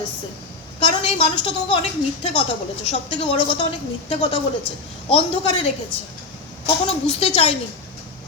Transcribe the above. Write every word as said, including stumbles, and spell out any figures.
এসছে, কারণ এই মানুষটা তোমাকে অনেক মিথ্যে কথা বলেছে। সব থেকে বড় কথা, অনেক মিথ্যে কথা বলেছে, অন্ধকারে রেখেছে, কখনো বুঝতে চায়নি।